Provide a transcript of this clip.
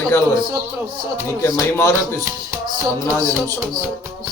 వరకు నీకే మహిమ ఆరోపిస్తూ వందనాలు చెల్లించుకుంటూ.